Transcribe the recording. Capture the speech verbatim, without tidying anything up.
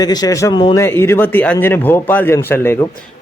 ശേഷം മൂന്ന് ഇരുപത്തി അഞ്ചിന് ഭോപ്പാൽ ജംഗ്ഷനിലേക്കും.